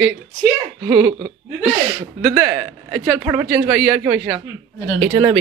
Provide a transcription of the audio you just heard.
দাদা চল ফটাফট চেঞ্জ কর, ইয়ার কি মারিস না। এটা না।